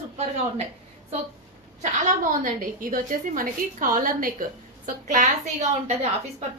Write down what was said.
Super గా ఉన్నాయి. So చాలా బాగుందండి. ఇది వచ్చేసి మనకి collar neck. So క్లాసీగా ఉంటది, ఆఫీస్ పర్పస్.